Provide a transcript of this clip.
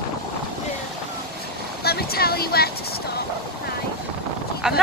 Really hard. Let me tell you where to stop. Right. I'm